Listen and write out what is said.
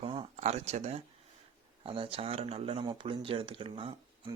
இப்போ அரைச்சதை அந்த சாறை நல்லா நம்ம புழிஞ்சு எடுத்துக்கிடலாம்.